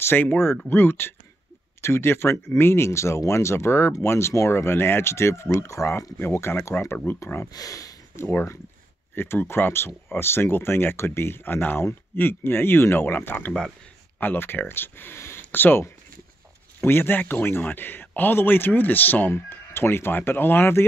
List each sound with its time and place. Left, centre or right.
0.0 s speech: left
7.5 s speech: left
8.2 s speech: left